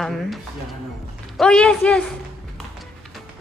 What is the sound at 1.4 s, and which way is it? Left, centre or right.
Speech, centre.